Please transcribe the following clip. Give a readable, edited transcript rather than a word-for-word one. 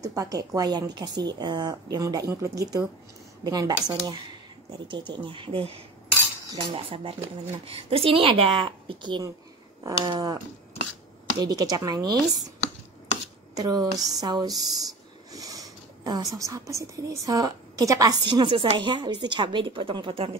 Itu pakai kuah yang dikasih yang udah include gitu dengan baksonya dari ceceknya. Deh, udah nggak sabar nih teman-teman. Terus ini ada bikin jadi kecap manis, terus saus apa sih tadi? Kecap asin maksud saya. Habis itu cabai dipotong-potong.